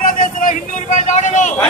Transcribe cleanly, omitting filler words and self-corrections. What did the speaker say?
బంగ్లాదేశ్లో హిందువులపై దాడులు.